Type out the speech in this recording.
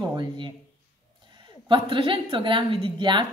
Fogli, 400 grammi di ghiaccio.